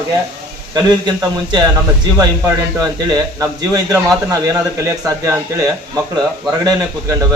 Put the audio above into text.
ಕಲಿಯೋದಕ್ಕಿಂತ ಮುಂಚೆ ನಮ್ಮ ಜೀವ ಇಂಪಾರ್ಟೆಂಟು ಅಂತೇಳಿ, ನಮ್ಮ ಜೀವ ಇದ್ರೆ ಮಾತ್ರ ನಾವ್ ಏನಾದ್ರೂ ಕಲಿಯಕ್ಕೆ ಸಾಧ್ಯ ಅಂತೇಳಿ ಮಕ್ಕಳು ಹೊರಗಡೆನೆ ಕೂತ್ಕೊಂಡವೆ.